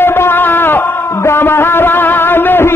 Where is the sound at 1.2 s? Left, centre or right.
Left.